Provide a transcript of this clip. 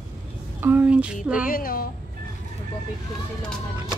Dito Orange flower. Yun, oh. Nagpa-picture sila.